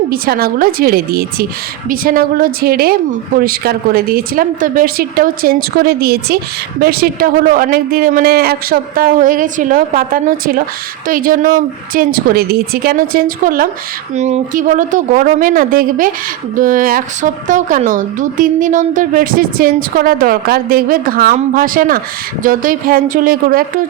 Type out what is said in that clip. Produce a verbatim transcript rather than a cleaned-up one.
বিছানাগুলো ঝেড়ে দিয়েছি। বিছানাগুলো ঝেড়ে পরিষ্কার করে দিয়েছিলাম। তো বেডশিটটাও চেঞ্জ করে দিয়েছি। বেডশিটটা হলো অনেক দিন, মানে এক সপ্তাহ হয়ে গেছিলো পাতানো ছিল, তো এই জন্য চেঞ্জ করে দিয়েছি। কেন চেঞ্জ করলাম কি বলো তো, গরমে না দেখবে এক সপ্তাহ কেন দু তিন দিন অন্তর বেডশিট চেঞ্জ করা দরকার। দেখবে ঘাম ভাসে না, যতই ফ্যান চলে করো একটু।